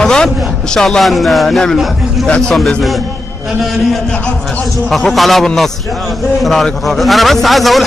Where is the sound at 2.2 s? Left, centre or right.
Centre.